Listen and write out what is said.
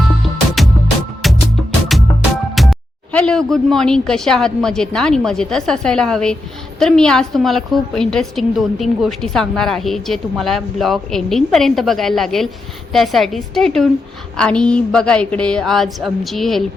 Hello, good morning. कशा आहात? मजेत ना? आणि मजेतच असायला हवे. तर मी आज तुम्हाला खूप इंटरेस्टिंग दोन तीन गोष्टी सांगणार आहे, जे तुम्हाला ब्लॉग एंडिंगपर्यंत बघायला लागेल. त्यासाठी स्टे ट्यून. आणि बघा, इकडे आज आमची हेल्प.